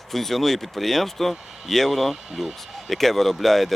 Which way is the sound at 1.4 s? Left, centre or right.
Centre.